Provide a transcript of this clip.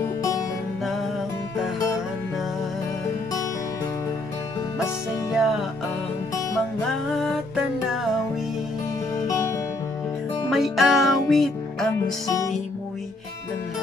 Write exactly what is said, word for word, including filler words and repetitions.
Ng tahanan, masaya ang mga tanawin, may awit ang simoy ng.